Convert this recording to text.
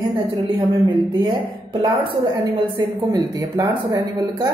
है, नेचुरली हमें मिलती है, प्लांट्स और एनिमल से इनको मिलती है। प्लांट्स और एनिमल का।